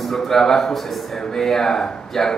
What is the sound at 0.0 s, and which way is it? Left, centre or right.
A man's voice, centre.